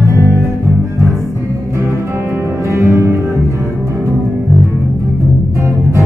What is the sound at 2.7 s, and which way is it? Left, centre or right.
Music, right.